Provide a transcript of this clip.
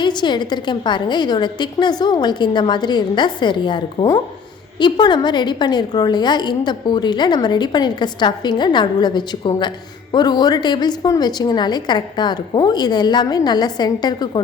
தேய்ச்சி எடுத்திருக்கேன் பாருங்கள். இதோட திக்னஸும் உங்களுக்கு இந்த மாதிரி இருந்தால் சரியாக இருக்கும். இப்போ நம்ம ரெடி பண்ணியிருக்கிறோம் இல்லையா, இந்த பூரியில் நம்ம ரெடி பண்ணியிருக்க ஸ்டஃபிங்கை நடுவில் வச்சுக்கோங்க. ஒரு டேபிள் ஸ்பூன் வச்சிங்கனாலே கரெக்டாக இருக்கும். இது எல்லாமே நல்லா சென்டருக்கு கொண்டு